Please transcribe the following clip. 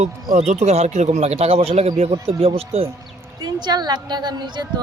যৌতুকের হার কিরকম লাগে? টাকা পয়সা লাগে বিয়ে করতে, বিয়ে বসতে? 3-4 লাখ টাকার নিচে তো।